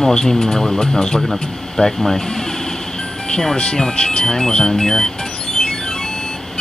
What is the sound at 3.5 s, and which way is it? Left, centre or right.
Speech, left.